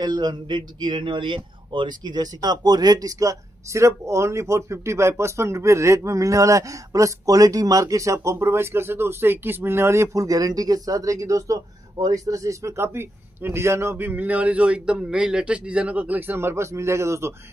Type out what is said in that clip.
L100 की रहने वाली है। और इसकी जैसे आपको रेट इसका सिर्फ ओनली फॉर 55 रुपये रेट में मिलने वाला है। Plus quality market से आप कॉम्प्रोमाइज कर सकते हो, उससे 21 मिलने वाली है, फुल गारंटी के साथ रहेगी दोस्तों। और इस तरह से इसमें काफी डिजाइनों भी मिलने वाली, जो एकदम नई लेटेस्ट डिजाइनों का कलेक्शन हमारे पास मिल जाएगा दोस्तों।